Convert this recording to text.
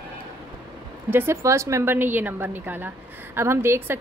जैसे first member ने ये नंबर निकाला, अब हम देख सकते।